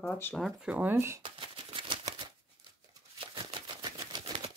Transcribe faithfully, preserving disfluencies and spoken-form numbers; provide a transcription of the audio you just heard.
Ratschlag für euch.